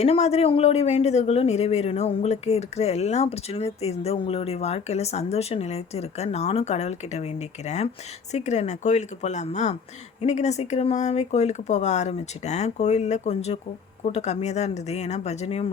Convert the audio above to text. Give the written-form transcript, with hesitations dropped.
என்ன மாதிரி உங்களுடைய வேண்டுதல்களும் நிறைவேறணும். உங்களுக்கு இருக்கிற எல்லா பிரச்சனைகளும் தீர்ந்து உங்களுடைய வாழ்க்கையில் சந்தோஷம் நிலைத்து இருக்க நானும் கடவுள்கிட்ட வேண்டிக்கிறேன். சீக்கிரம் என்ன கோயிலுக்கு போகலாமா? இன்றைக்கி நான் சீக்கிரமாகவே கோயிலுக்கு போக ஆரம்பிச்சிட்டேன். கோயிலில் கொஞ்சம் கூட்டம் கம்மியாக தான் இருந்தது. ஏன்னா பஜனையும்.